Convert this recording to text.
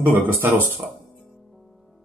Byłego starostwa.